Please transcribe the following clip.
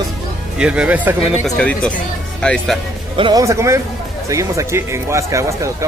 Y el bebé está comiendo pescaditos. Ahí está. Bueno, vamos a comer. Seguimos aquí en Huasca, Huasca de Ocampo.